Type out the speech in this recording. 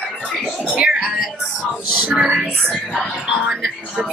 We are at Shutters on the